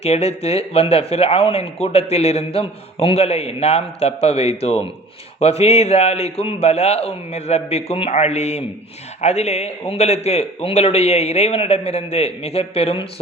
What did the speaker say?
கெடுத்து வந்த ஃபிர்அவுனின் கூட்டத்தில் இருந்தும் உங்களை நாம் தப்ப வைத்தோம். வஃபீ தாலிக்கும் பலாஉம் மிர் ரப்பிக்கும் அலீம். அதிலே உங்களுக்கு உங்களுடைய இறைவனிடமிருந்து மிக பெரும்